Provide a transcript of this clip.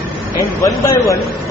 And one by one.